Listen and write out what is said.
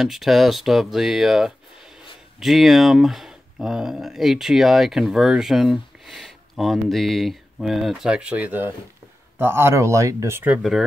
Bench test of the GM HEI conversion on the, well, it's actually the Autolite distributor.